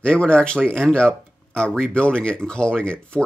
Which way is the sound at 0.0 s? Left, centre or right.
Centre.